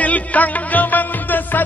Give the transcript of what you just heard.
தங்கமந்த.